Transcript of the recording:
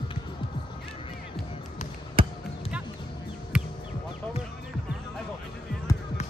Watch over. I go.